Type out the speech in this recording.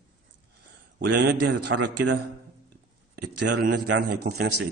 والايونات دي هتتحرك كده، التيار الناتج عنها هيكون في نفس.